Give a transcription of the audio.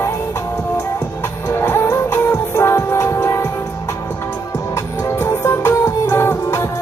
I don't care what's wrong or right. Don't stop blowing on my.